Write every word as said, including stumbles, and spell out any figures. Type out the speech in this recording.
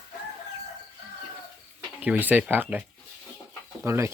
คิดว่าสิใส่ผักได้ ตอนแรก.